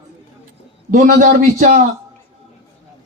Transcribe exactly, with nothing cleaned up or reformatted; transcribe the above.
दोन हजार वीसच्या.